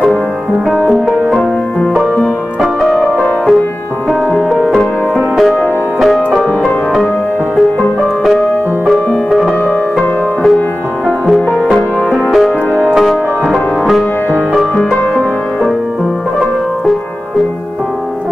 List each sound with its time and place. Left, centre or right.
0.8 s music: centre
2.9 s music: centre
4.1 s music: centre
8.3 s music: centre
9.9 s music: centre
11.7 s music: centre